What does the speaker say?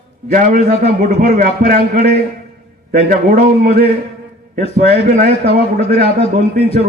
ज्यावेळेस आता मुठभर व्यापाऱ्यांकडे त्यांच्या गोडाऊनमध्ये हे सोयाबीन आहे, तेव्हा कुठेतरी आता 200-300.